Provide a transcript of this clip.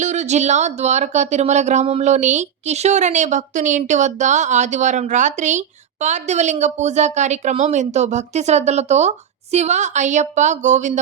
నెల్లూరు జిల్లా ద్వారకా తిరుమల గ్రామంలోని కిషోర్ అనే భక్తుని ఇంటి వద్ద ఆదివారం రాత్రి పార్థివలింగ పూజా కార్యక్రమం ఎంతో భక్తి శ్రద్ధలతో శివ, అయ్యప్ప, గోవింద.